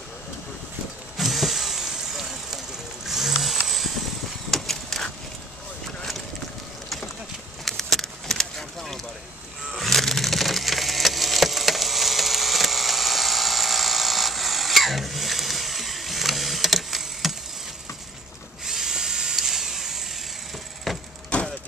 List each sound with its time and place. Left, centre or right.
1.1 s vehicle: centre
3.1 s a sound: centre
4.5 s vehicle: centre
7.6 s vehicle: centre
9.7 s splinter: centre
18.7 s drill: centre
20.9 s vehicle: centre
21.3 s a sound: left